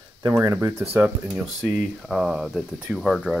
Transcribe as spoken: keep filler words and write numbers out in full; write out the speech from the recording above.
Then we're gonna boot this up and you'll see uh, that the two hard drives